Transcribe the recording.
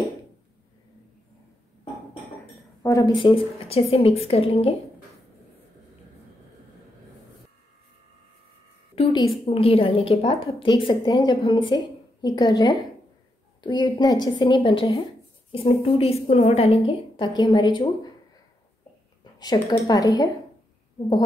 और अब इसे अच्छे से मिक्स कर लेंगे। 2 टीस्पून घी डालने के बाद आप देख सकते हैं जब हम इसे ये कर रहे हैं तो ये इतना अच्छे से नहीं बन रहे हैं। इसमें 2 टीस्पून और डालेंगे ताकि हमारे जो शक्कर पारे हैं वो बहुत।